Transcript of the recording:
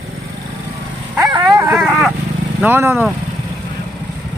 No no no.